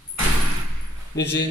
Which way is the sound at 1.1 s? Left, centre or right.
Left.